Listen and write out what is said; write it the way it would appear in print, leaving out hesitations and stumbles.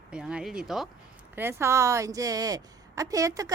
영하 1, 2도. 그래서 이제 앞에 여태까지.